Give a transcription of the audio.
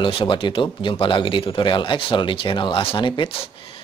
Halo Sobat YouTube, jumpa lagi di tutorial Excel di channel Asani Pits.